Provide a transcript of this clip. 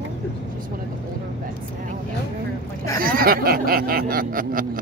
She's one of the older vets now. Thank you for pointing that out.